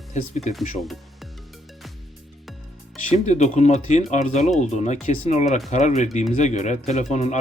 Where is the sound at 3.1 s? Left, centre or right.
Left.